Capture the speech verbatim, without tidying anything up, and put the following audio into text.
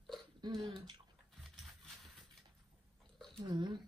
อืม อืม